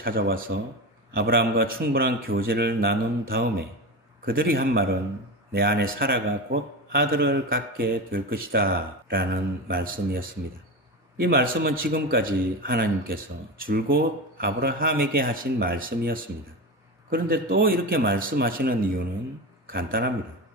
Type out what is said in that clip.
찾아와서 아브라함과 충분한 교제를 나눈 다음에 그들이 한 말은 내 아내 사라가 곧 아들을 갖게 될 것이다 라는 말씀이었습니다. 이 말씀은 지금까지 하나님께서 줄곧 아브라함에게 하신 말씀이었습니다. 그런데 또 이렇게 말씀하시는 이유는 간단합니다.